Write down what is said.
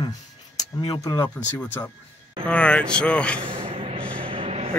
Let me open it up and see what's up. All right, so I